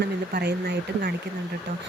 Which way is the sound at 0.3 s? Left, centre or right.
Right.